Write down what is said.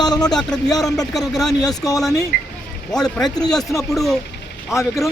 Doctor BR Ambedkar విగ్రహాన్ని వేసుకోవాలని వాళ్ళు ప్రయత్నం చేస్తున్నప్పుడు ఆ విగ్రహం.